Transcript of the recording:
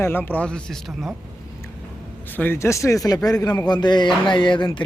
எல்லாம் process system தான். So இது ஜஸ்ட்டு சில பேருக்கு நமக்கு வந்து என்ன ஏதுன்னு.